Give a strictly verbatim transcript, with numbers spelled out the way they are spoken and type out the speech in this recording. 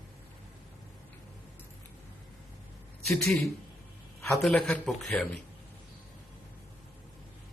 চিঠি হাতে লেখার পক্ষে আমি।